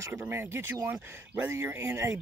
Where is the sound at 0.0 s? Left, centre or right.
Centre.